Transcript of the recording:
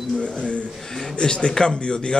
Este cambio, digamos.